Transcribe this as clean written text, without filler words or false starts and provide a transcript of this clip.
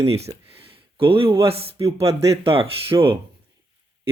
Коли у вас співпаде так, що